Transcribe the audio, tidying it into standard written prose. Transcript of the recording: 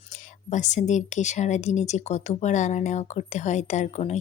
বাচ্চাদেরকে সারাদিনে যে কতবার আনা নেওয়া করতে হয় তার কোনো।